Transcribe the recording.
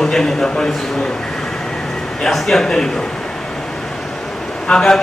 ದೌರ್ಜನ್ಯ ದಬ್ಬಾಳಿಕೆಗಳು ಜಾಸ್ತಿ ಆಗ್ತಲಿದ್ದವು. ಹಾಗಾಗಿ.